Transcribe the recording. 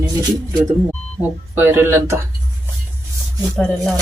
8, 20, 30 రెళ్ళు ఎంత? 30 రెళ్ళు.